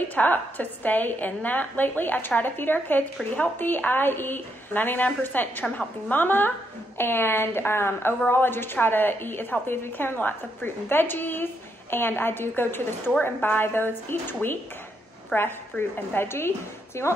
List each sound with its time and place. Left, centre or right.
0.1 s a woman's voice: left